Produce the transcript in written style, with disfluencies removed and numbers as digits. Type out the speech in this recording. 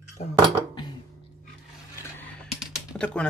Так. Вот такой у нас.